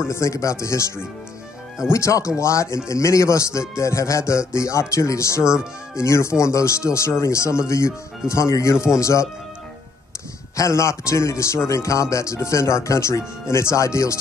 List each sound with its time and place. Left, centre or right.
0.0 s a man's voice: left
10.5 s a man's voice: left